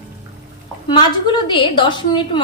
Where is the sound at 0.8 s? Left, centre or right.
Left.